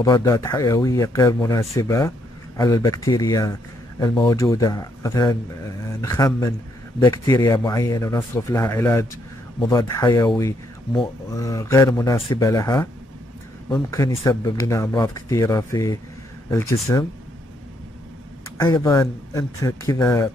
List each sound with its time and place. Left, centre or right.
0.0 s speech: centre
18.6 s speech: centre